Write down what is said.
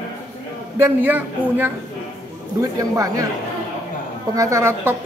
Dan dia punya duit yang banyak. Pengacara top.